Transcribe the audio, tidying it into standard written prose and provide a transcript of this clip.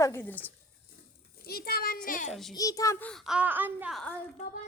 Terk ederiz. İyi tamam anne. Senin tercihin. İyi tamam. Aa, anne, baba.